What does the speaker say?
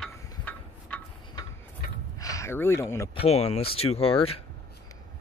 I really don't want to pull on this too hard.